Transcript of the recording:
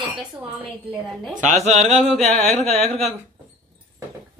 చెప్పేసి వామ్ వేయట్లేదండి. సాసు అరగాకు, ఎగరకాకు.